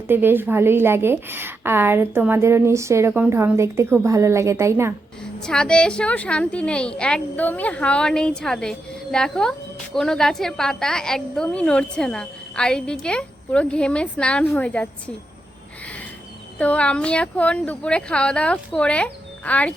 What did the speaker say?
বেশ ভালোই লাগে। আর তোমাদেরও নিশ্চয়ই এরকম ঢং দেখতে খুব ভালো লাগে, তাই না? ছাদে এসেও শান্তি নেই, একদমই হাওয়া নেই ছাদে। দেখো কোনো গাছের পাতা একদমই নড়ছে না, আর এদিকে পুরো ঘেমে স্নান হয়ে যাচ্ছি। তো আমি এখন দুপুরে খাওয়া দাওয়া করে আর